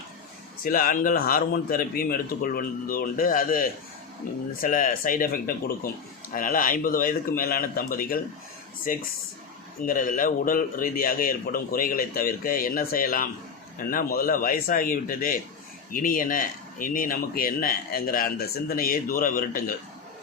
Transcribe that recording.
சில ஆண்கள் ஹார்மோன் தெரப்பியும் எடுத்துக்கொள்வது உண்டு. அது சில சைடு எஃபெக்டை கொடுக்கும். அதனால் 50 வயதுக்கு மேலான தம்பதிகள் செக்ஸ்ங்கிறதுல உடல் ரீதியாக ஏற்படும் குறைகளை தவிர்க்க என்ன செய்யலாம் என்ன, முதல்ல வயசாகிவிட்டதே, இனி என்ன, இனி நமக்கு என்ன என்கிற அந்த சிந்தனையை தூர விரட்டுங்கள்.